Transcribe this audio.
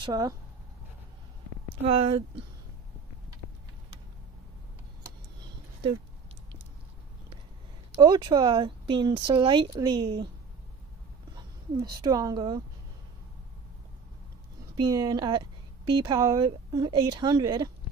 The Ultra being slightly stronger, being at B power 800.